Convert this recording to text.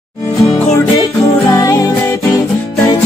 Ghor te ghuraile bi tai.